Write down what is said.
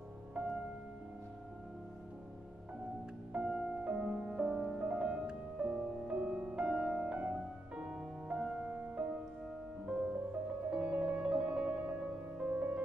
(no speech)